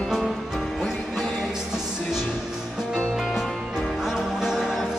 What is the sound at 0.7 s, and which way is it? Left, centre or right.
Music, centre.